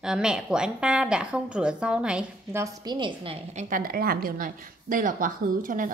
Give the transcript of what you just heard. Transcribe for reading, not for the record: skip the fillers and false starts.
Mẹ của anh ta đã không rửa rau này, rau spinach này, anh ta đã làm điều này. Đây là quá khứ cho nên.